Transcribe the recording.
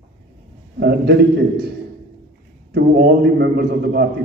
Dedicate to all the members of the Bharti.